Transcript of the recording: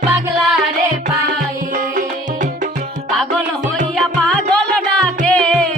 পাগলা রে পাইলে। পাগল হইয়া পাগল ডাকে।